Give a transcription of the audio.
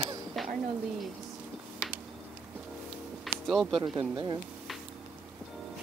There are no leaves. Still better than there.